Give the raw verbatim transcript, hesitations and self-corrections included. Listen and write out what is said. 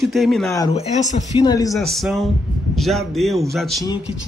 Que terminaram. Essa finalização já deu, já tinha que